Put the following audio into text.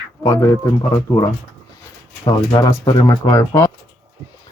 Падає температура. Так, зараз перемикаю.